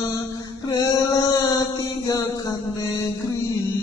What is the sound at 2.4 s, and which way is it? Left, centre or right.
Music, left.